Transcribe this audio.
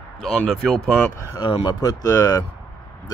On the fuel pump, I put the